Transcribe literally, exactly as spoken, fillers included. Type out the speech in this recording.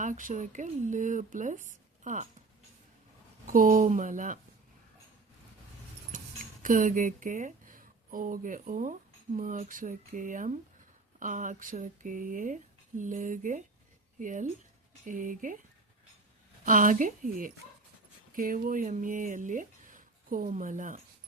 ಅಕ್ಷರಕ್ಕೆ ಲ ಪ್ಲಸ್ ಆ, ಕೋಮಲ. ಕಗೆ ಕೆ, ಓಗೆ ಓ, ಮ ಅಕ್ಷರಕ್ಕೆ ಎಂ, ಆ ಅಕ್ಷರಕ್ಕೆ ಎ, ಲಗೆ ಎಲ್, ಎಗೆ ಆಗೆ A. K O M A L A, Komala.